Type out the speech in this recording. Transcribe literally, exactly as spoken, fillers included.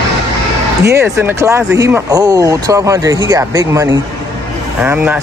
Yeah, it's in the closet. He might, oh, twelve hundred. He got big money. I'm not.